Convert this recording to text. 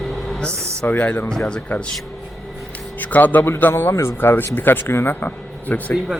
Sarı yaylarımız gelecek kardeşim. Şu KW'dan alamıyoruz mu kardeşim birkaç gününe? Ha, söksek.